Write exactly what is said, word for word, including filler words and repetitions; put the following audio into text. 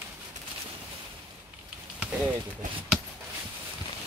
এই যে দেখেন।